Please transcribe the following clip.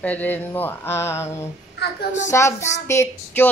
Spellin mo ang Ako substitute.